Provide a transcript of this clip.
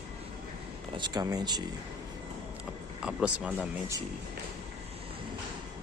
Praticamente, aproximadamente.